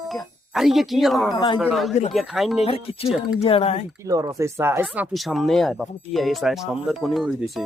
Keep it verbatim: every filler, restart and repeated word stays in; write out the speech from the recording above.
আরে ইয়ে কি লরস বেড়া, ইয়ে খাই নাই। আরে কিচ্ছু না ইয়ে। কি লরস এসা এসা তুই সামনে আয় বাপ, ইয়ে এসা সুন্দর কোনে উড়ি দিছে।